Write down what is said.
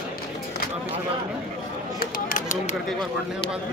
आप इसे बाद में जूम करके एक बार पढ़ लें बाद में।